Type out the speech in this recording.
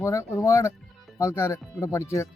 അതുപോലെ ഒരുപാട് ആൾക്കാർ ഇവിടെ പഠിച്ച്.